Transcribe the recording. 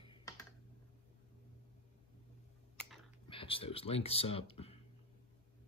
Match those lengths up.